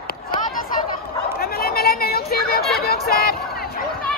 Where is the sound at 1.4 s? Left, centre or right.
Left.